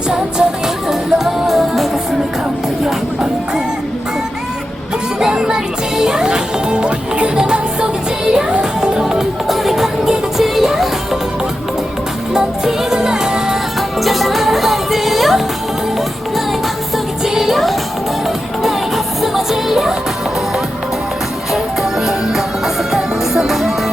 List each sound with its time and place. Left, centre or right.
0.9 s music: centre
5.2 s music: centre
12.3 s music: centre
14.0 s music: centre
17.2 s music: centre
19.2 s music: centre
22.0 s music: centre